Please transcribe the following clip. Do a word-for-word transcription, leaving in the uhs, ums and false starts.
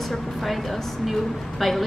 Provide us new biology.